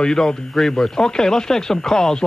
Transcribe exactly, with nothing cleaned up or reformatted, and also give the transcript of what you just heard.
You don't agree, but... Okay, let's take some calls.